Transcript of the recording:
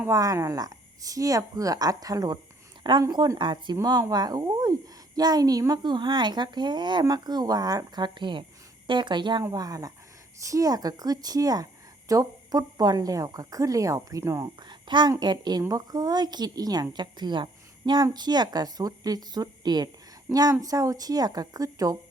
ว่านั่นล่ะ เชียร์เพื่ออรรถรส ลางคนอาจสิมองว่า โอ้ย ยายนี่มาคือฮ้ายคักแท้ มาคือว่าคักแท้ แต่ก็อย่างว่าล่ะ เชียร์ก็คือเชียร์ จบฟุตบอลแล้วก็คือแล้วพี่น้อง ทางแอดเองบ่เคยคิดอิหยังจักเทื่อ ยามเชียร์ก็สุดฤทธิ์สุดเดช ยามเซาเชียร์ก็คือจบ